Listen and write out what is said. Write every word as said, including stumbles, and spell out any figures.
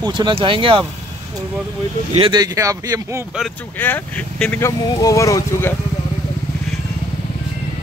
पूछना चाहेंगे आप? ये देखिए आप, ये मुंह भर चुके हैं, इनका मुंह ओवर हो चुका है।